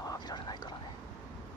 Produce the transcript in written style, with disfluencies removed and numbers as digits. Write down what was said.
はあげられないからね。